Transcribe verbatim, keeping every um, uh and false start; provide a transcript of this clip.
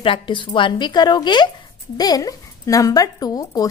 Practice one भी करोगे। Then number two.